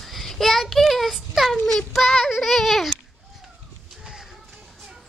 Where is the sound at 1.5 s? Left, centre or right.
Centre.